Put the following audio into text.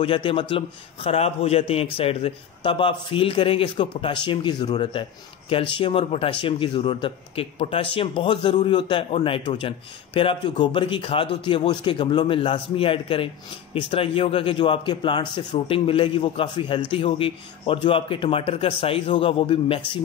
हो जाते हैं, मतलब ख़राब हो जाते हैं एक साइड से, तब आप फील करेंगे इसको पोटाशियम की ज़रूरत है, कैल्शियम और पोटाशियम की ज़रूरत है कि पोटाशियम बहुत ज़रूरी होता है और नाइट्रोजन। फिर आप जो गोबर की खाद होती है वो इसके गमलों में लाजमी ऐड करें। इस तरह ये होगा कि जो आपके प्लांट से फ्रूटिंग मिलेगी वो काफ़ी हेल्थी होगी और जो आपके टमाटर का साइज़ होगा वो भी मैक्सिमम।